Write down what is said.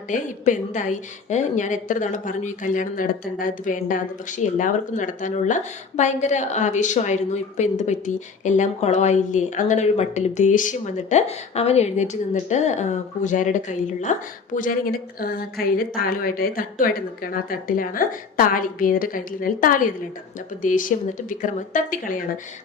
ഇപ്പം എന്തായി? ഞാൻ എത്ര തവണ പറഞ്ഞു ഈ കല്യാണം നടത്തണ്ട, ഇത് വേണ്ട എന്ന്. പക്ഷേ എല്ലാവർക്കും നടത്താനുള്ള ഭയങ്കര ആവേശമായിരുന്നു. ഇപ്പം എന്ത് പറ്റി? എല്ലാം കുളമായില്ലേ? അങ്ങനെ ഒരു മട്ടിൽ ദേഷ്യം വന്നിട്ട് അവൻ എഴുന്നേറ്റ് നിന്നിട്ട് പൂജാരിയുടെ കയ്യിലുള്ള, പൂജാരി ഇങ്ങനെ കയ്യിൽ താലുമായിട്ട് തട്ടുമായിട്ട് നിൽക്കുകയാണ്. ആ തട്ടിലാണ് താലി, വേദയുടെ കഴുത്തിൽ താലി അതിലുണ്ട്. അപ്പോൾ ദേഷ്യം വന്നിട്ട് വിക്രം തട്ടിക്കളയാണ്.